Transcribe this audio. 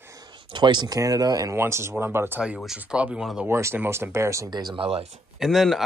Twice in Canada, and once is what I'm about to tell you, which was probably one of the worst and most embarrassing days of my life. And then